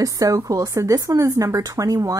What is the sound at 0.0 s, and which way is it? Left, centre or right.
Speech, right.